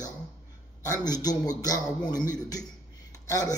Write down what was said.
Y'all. I was doing what God wanted me to do. I